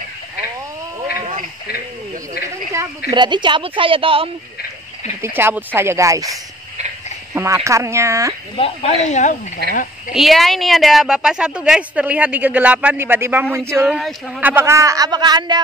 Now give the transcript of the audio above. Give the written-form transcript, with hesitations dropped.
Oh, itu kita cabut. Berarti cabut saja toh, Om? Berarti cabut saja, guys. Sama akarnya. Mbak, ya, Mbak. Iya, ini ada bapak satu, guys, terlihat di kegelapan tiba-tiba muncul. Apakah Anda